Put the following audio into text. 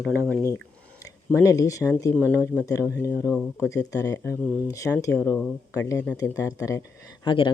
ನೋಡೋಣ ಬನ್ನಿ. ಮನೇಲಿ ಶಾಂತಿ, ಮನೋಜ್ ಮತ್ತು ರೋಹಿಣಿಯವರು ಕೂತಿರ್ತಾರೆ. ಶಾಂತಿಯವರು ಕಡಲೆಯನ್ನು ತಿಂತಾ ಇರ್ತಾರೆ. ಹಾಗೆ.